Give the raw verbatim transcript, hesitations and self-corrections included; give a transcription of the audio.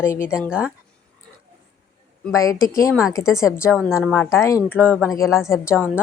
ఈ విధంగా. బయటికి మాకైతే సబ్జా ఉందన్నమాట. ఇంట్లో మనకి ఎలా సబ్జా ఉందో.